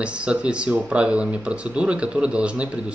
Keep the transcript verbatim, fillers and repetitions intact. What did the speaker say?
В соответствии с его правилами процедуры, которые должны предусмотреть.